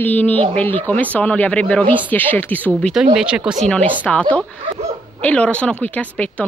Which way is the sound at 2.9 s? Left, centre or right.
Centre.